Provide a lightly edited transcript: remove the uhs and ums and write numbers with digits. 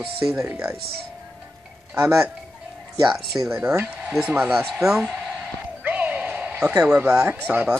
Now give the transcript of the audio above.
See you later, guys. Yeah, see you later. This is my last film. Okay, we're back. Sorry about